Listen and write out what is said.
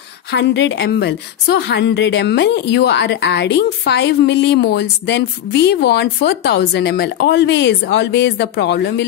100 ml. So 100 ml you are adding 5 millimoles. Then we want for 1000 ml. Always, always the problem will